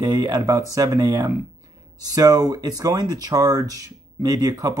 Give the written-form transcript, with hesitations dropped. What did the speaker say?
Day at about 7 a.m. So it's going to charge maybe a couple